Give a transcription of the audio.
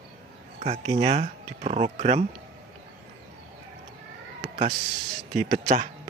Kakinya diprogram bekas dipecah.